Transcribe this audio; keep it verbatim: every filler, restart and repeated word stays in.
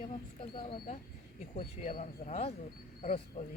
Я вам сказала, да? І хочу я вам зразу розповісти.